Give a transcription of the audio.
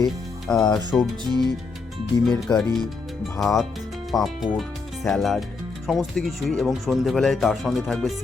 সবজি, ডিমের কারি, ভাত, পাঁপড়, স্যালাড সমস্ত কিছুই, এবং সন্ধেবেলায় তার সঙ্গে থাকবে।